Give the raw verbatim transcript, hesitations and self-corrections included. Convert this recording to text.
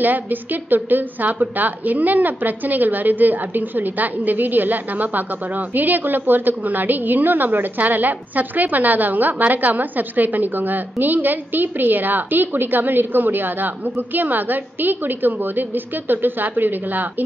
Biscuit தொட்டு சாப்பிட்டா என்னென்ன பிரச்சனைகள் வருது அப்படின்னு சொல்லி தான் இந்த வீடியோல நம்ம பார்க்க போறோம். வீடியோக்குள்ள போறதுக்கு முன்னாடி இன்னும் நம்மளோட சேனலை சப்ஸ்கிரைப் பண்ணாதவங்க மறக்காம சப்ஸ்கிரைப் பண்ணிக்கோங்க. நீங்கள் டீ பிரியரா? டீ குடிக்காமல் இருக்க முடியாதா? முக்கியமாக டீ குடிக்கும் போது பிஸ்கெட் தொட்டு சாப்பிடுவீர்களா?